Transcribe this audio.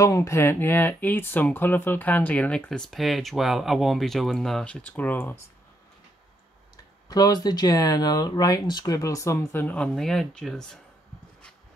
Tongue paint, yeah, eat some colourful candy and lick this page. Well, I won't be doing that, it's gross. Close the journal, write and scribble something on the edges.